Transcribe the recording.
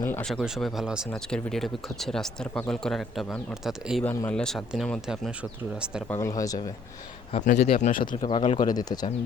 আশা করি সবাই ভালো আছেন। আজকের ভিডিও টপিক হচ্ছে রাস্তার পাগল করার একটা বান। অর্থাৎ এই বান মারলে 7 দিনের মধ্যে আপনার শত্রু রাস্তার পাগল হয়ে যাবে। আপনি যদি আপনার শত্রুকে পাগল করে দিতে চান।